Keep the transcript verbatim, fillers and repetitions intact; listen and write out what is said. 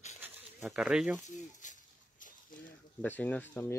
A Carrillo. Vecinas también.